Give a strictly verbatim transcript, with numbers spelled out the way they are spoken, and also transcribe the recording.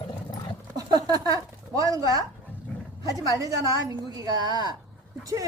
뭐 하는 거야? 가지 말래잖아, 민국이가. 그치?